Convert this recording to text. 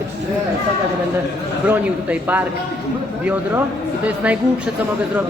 Jest taka, że będę bronił tutaj bark, biodro i to jest najgłupsze, co mogę zrobić.